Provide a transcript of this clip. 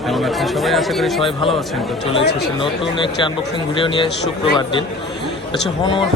কেমন আছেন সবাই? আশা করি সবাই ভালো আছেন। তো চলে এসেছে নতুন একটি আনবক্সিং ভিডিও নিয়ে শুক্রবার দিন। আচ্ছা, হনর।